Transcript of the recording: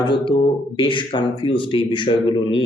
কার্যত বেশ কনফিউজড এই বিষয়গুলো নিয়ে।